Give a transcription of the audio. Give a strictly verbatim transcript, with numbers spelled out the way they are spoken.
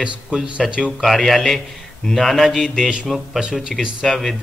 कुल सचिव कार्यालय, नानाजी देशमुख पशु चिकित्सा।